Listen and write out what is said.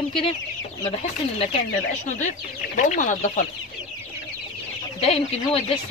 كده ما بحس ان المكان ما بقاش نظيف بقوم انضفه لهم. ده يمكن هو ده.